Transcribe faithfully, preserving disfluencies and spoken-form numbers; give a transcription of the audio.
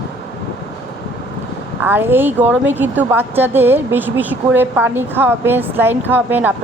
আর এই গরমে কিন্তু বাচ্চাদের বেশি বেশি করে পানি খাওয়াবেন, স্যালাইন খাওয়াবেন। আপনার।